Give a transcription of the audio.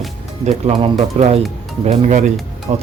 দেখলাম আমরা প্রায় ভ্যান গাড়ি।